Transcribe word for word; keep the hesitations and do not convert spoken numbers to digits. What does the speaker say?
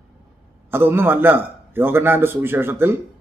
അതൊന്നുമല്ല യോഹന്നാന്റെ സുവിശേഷത്തിൽ.